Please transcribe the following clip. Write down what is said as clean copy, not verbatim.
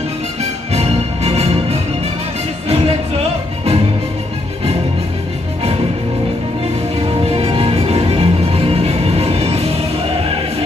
(no speech)